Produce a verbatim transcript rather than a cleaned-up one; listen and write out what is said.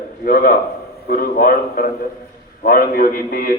யோகா குரு, வாழும் கலைஞர், வாழும் யோகி B A.